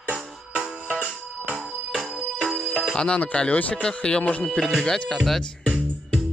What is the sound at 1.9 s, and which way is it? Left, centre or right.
Ringtone, centre.